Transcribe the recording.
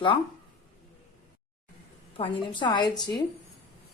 இப்போ 5 நிமிஷம் ஆயிடுச்சு.